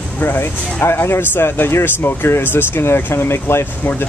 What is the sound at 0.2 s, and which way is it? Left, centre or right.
Speech, left.